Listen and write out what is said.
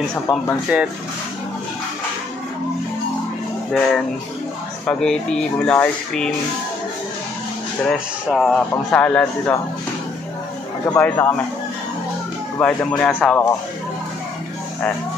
Sa pambansit. Then spaghetti, bumili ako ice cream, dress, pang salad dito. Magbabayad na kami. Magbabayad na muna yung asawa ko. Ayan.